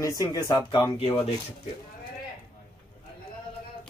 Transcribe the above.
Finishing के साथ काम किया हुआ देख सकते हो।